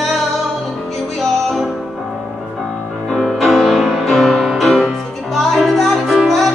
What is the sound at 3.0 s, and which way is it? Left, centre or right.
Music, centre.